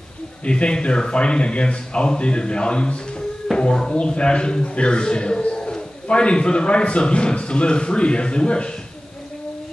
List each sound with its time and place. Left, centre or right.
0.5 s a man's voice: left